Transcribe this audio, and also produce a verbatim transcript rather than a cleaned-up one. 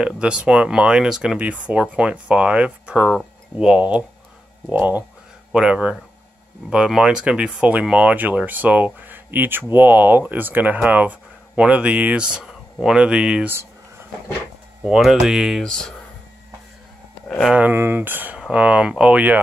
This one, mine is gonna be four point five per wall, wall, whatever. But mine's gonna be fully modular, so each wall is gonna have one of these, one of these, one of these, and um, oh yeah.